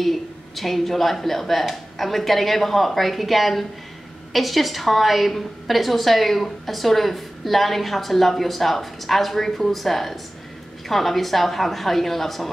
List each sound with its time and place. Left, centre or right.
0.0 s a woman's voice: centre